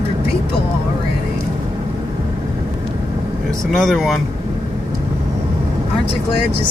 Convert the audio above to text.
People already. There's another one. Aren't you glad you